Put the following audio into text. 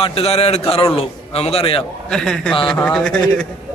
പാട്ടുകാരെ എടുക്കാറുള്ളൂ, നമുക്കറിയാം. ആഹാ.